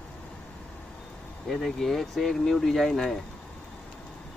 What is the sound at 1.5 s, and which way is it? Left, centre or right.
Speech, centre.